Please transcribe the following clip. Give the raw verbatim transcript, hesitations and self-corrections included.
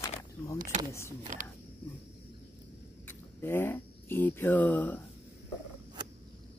좀 멈추겠습니다. 음. 네, 이 벼.